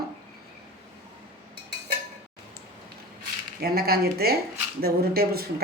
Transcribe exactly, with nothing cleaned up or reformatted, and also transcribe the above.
எண்ணெய் காஞ்சிட்டு இந்த ஒரு டேபிள் ஸ்பூன்.